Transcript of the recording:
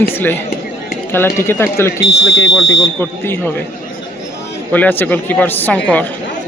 Kingsley খেলা টিকে থাকতে হলে কিংসলেকে এই বলটি গোল করতেই হবে। বলে আছে গোলকিপার শঙ্কর।